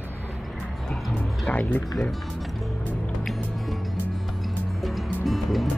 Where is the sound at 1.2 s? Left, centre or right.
Left.